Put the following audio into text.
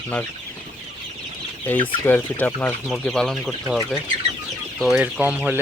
আপনার এই square feet আপনার মুরগি পালন করতে হবে। তো এর কম হলে।